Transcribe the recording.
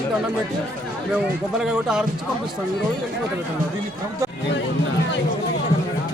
దండం పెట్టి మేము కొబ్బరికాయ కొట్టి ఆరాధించి పంపిస్తాం. ఈ రోజు వెళ్ళిపోతాం. దీన్ని ప్రభుత్వం.